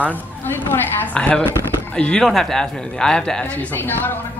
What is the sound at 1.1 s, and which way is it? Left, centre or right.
Speech, centre.